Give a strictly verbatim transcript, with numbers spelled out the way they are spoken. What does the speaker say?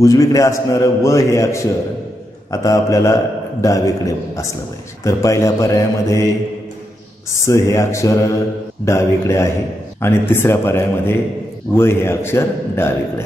उजवीकडे असणारं व हे अक्षर आता आपल्याला डावीकडे असलं पाहिजे. तर पहिल्या पर्यायामध्ये स हे अक्षर डावीकडे आहे आणि तिसऱ्या पर्यायामध्ये व हे अक्षर डावीकडे.